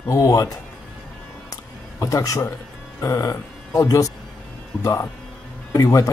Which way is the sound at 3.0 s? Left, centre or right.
Left.